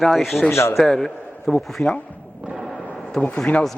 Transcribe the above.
Półfinale. 6-4. To był półfinał? To był półfinał z